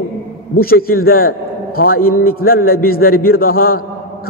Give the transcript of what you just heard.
Bu şekilde hainliklerle bizleri bir daha